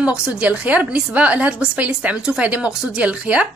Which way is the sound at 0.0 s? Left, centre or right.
Centre.